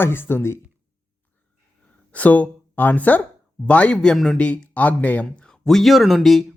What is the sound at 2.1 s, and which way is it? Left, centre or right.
Speech, left.